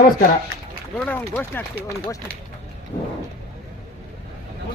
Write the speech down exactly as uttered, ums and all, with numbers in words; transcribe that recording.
ನಮಸ್ಕಾರ. ಒಂದು ಘೋಷಣೆ ಹಾಕ್ತೀವಿ, ಒಂದು ಘೋಷಣೆ.